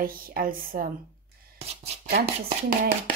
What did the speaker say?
Als Ganzes hinein.